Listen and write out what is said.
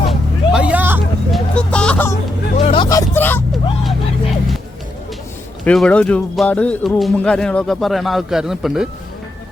ഇവിടെ ഒരുപാട് റൂമും കാര്യങ്ങളൊക്കെ പറയണ ആൾക്കാർ നിൽപ്പുണ്ട്.